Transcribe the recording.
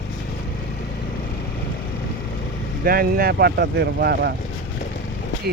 ഇതന്നെ പട്ടത്തീർപ്പാറ.